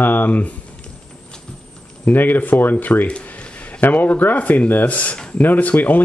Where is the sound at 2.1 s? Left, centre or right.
Left.